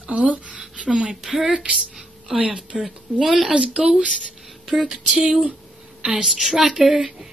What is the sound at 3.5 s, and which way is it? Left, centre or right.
Speech, right.